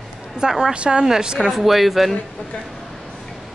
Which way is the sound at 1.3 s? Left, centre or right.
Centre.